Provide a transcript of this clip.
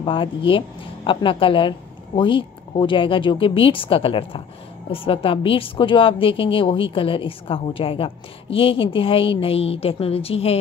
बाद ये अपना कलर वही हो जाएगा जो कि बीट्स का कलर था। इस वक्त आप बीट्स को जो आप देखेंगे वही कलर इसका हो जाएगा। ये एक इंतहाई नई टेक्नोलॉजी है।